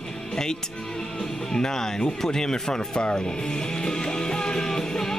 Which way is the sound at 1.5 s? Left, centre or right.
Left.